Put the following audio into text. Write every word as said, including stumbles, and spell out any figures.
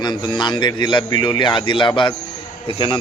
नंतर नांदेड जिल्हा, बिलोली, आदिलाबाद, त्याच्यानंतर.